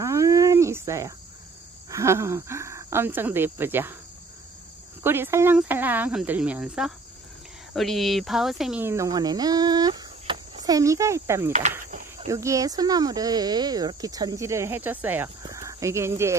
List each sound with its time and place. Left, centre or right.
0.0 s cricket: centre
1.9 s speech: centre
5.0 s speech: centre
11.8 s cricket: right
12.3 s speech: centre